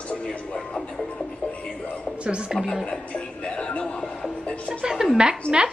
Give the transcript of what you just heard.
So is this gonna be like... That I know I'm not. Is that the meth?